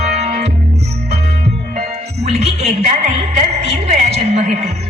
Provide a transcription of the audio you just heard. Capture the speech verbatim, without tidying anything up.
मुलगी एकदा नाही तर तीन वेळा जन्म घेते.